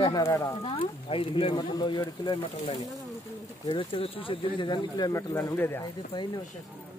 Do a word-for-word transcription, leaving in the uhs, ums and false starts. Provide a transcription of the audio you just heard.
ఐదు కిలోమీటర్లు ఏడు కిలోమీటర్లు అని ఏడు వచ్చేది చూసేది తెలిసేది ఎన్ని కిలోమీటర్లు అని ఉండేది.